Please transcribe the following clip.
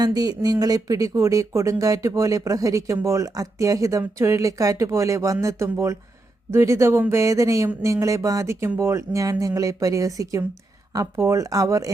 നിങ്ങളെ പിടികൂടി കൊടുങ്കാറ്റുപോലെ പ്രഹരിക്കുമ്പോൾ, അത്യാഹിതം ചുഴലിക്കാറ്റുപോലെ വന്നെത്തുമ്പോൾ, ദുരിതവും വേദനയും നിങ്ങളെ ബാധിക്കുമ്പോൾ ഞാൻ നിങ്ങളെ പരിഹസിക്കും. അപ്പോൾ അവർ